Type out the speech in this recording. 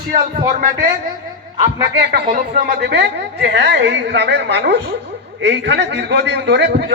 ফরম্যাটে আপনাকে একটা হলফনামা দেবে যে হ্যাঁ, এই গ্রামের মানুষ এইখানে দীর্ঘদিন ধরে পুজো।